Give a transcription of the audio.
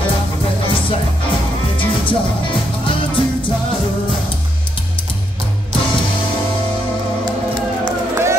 I'm too tired. I'm too tired.